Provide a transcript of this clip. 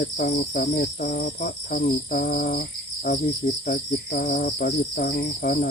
Mettaṃ samettā bhadantā, avikkhittacittā parittaṃ bhaṇantu.